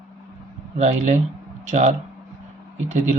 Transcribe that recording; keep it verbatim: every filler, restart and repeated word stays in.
राहिले चार. इथे दिलं.